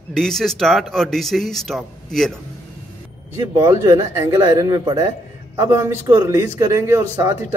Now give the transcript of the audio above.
D से start और D से ही स्टॉप। ये लो, ये बॉल जो है ना एंगल आयरन में पड़ा है। अब हम इसको रिलीज करेंगे और साथ ही।